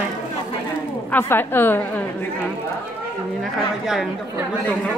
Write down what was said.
เอาไฟ เออ เอา นี่นะคะ แกงถั่วลิสงแล้ว